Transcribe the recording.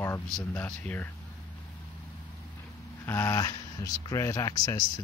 Orbs and that here. There's great access to